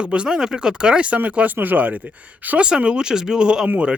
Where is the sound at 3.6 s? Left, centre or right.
Right.